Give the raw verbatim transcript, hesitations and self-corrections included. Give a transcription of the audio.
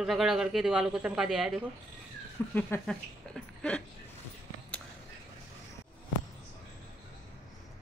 रगड़ रगड़ के दीवारों को चमका दिया है देखो।